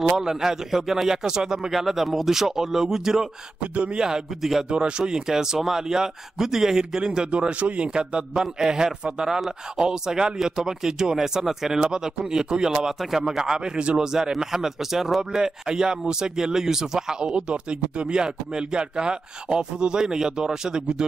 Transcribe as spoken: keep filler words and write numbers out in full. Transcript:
Loolan aad u xoogan ayaa ka socda magaalada Muqdisho oo loogu jiro gudoomiyaha guddiga doorashooyinka ee Soomaaliya. Guddiga hirgelinta doorashooyinka dadban ee heer federaal oo uu sagaal iyo tobankii Juun ee sanadkani labada kun iyo kow iyo labaatanka magacaabay ra-iisul wasaare Maxamed Xuseen Rooble ayaa Muuse Geelle Yuusuf waxa uu u doortay guddoomiyaha ku-meelgaadhkaha oo fududaynaya doorashada.